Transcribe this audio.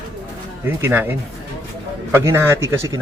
Ayun, kinain. Pag hinahati kasi.